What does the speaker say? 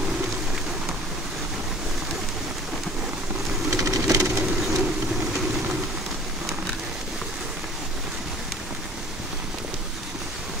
(no speech)